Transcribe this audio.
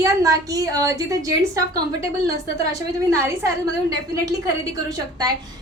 ना की जिथे gents staff comfortable नसतं, तर अशा वेळी तुम्ही नारी साडीमधून डेफिनेटली खरेदी करू शकताय.